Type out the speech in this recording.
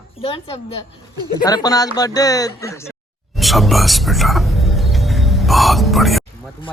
दोन शब्द. अरे पण आज बर्थडे. शाबाश बेटा, बहुत बढ़िया.